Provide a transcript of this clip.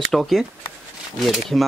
Stock ये देखिए मैं।